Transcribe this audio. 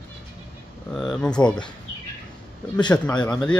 من فوقه. مشت معي العملية.